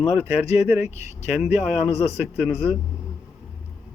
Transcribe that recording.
Bunları tercih ederek kendi ayağınıza sıktığınızı.